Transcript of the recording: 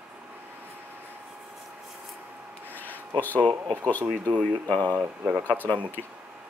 Also, of course, we do like a katsuramuki.